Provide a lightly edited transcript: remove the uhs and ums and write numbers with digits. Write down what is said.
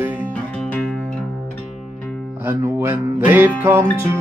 And when they've come to